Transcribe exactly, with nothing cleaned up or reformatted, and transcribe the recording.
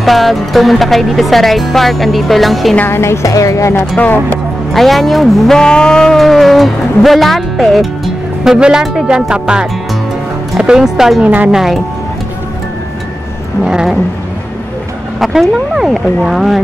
Pag pumunta kayo dito sa Wright Park, andito lang si nanay sa area na to. Ayan yung vol volante. May volante dyan tapat. Ito yung stall ni nanay. Ayan. Okay lang, nay. Ayan.